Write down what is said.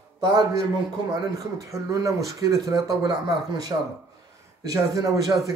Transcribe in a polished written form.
طالبين منكم على انكم تحلوا لنا مشكلتنا، يطول اعماركم ان شاء الله. اجاتنا وجاتك.